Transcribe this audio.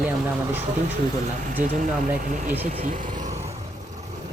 আমরা আমাদের শুটিং শুরু করলাম, যে জন্য আমরা এখানে এসেছি।